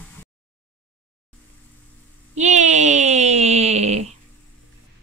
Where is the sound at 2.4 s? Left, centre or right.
Right.